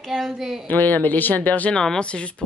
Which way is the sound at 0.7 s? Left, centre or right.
Left.